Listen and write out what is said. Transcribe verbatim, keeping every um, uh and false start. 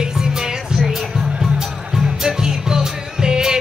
Crazy man's dream. The people who made.